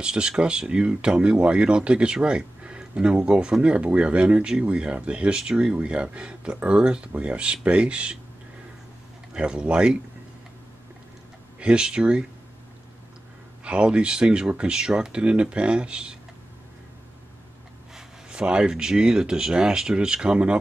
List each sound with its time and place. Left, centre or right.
0.0 s speech: centre
9.3 s speech: centre
11.6 s speech: centre
13.7 s speech: right
17.9 s speech: centre